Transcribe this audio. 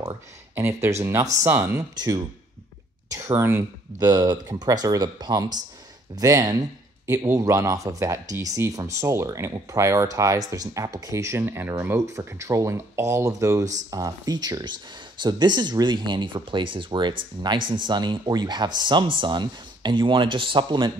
And if there's enough sun to turn the compressor or the pumps, then it will run off of that DC from solar, and it will prioritize. There's an application and a remote for controlling all of those features. So this is really handy for places where it's nice and sunny, or you have some sun and you want to just supplement.